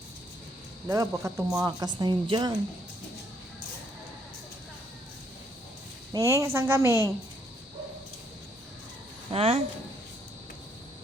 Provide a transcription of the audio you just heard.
La, baka tumakas na yun dyan. Ming, asan ka, Ming? Ha?